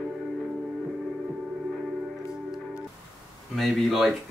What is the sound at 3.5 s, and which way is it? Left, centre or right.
Speech, centre.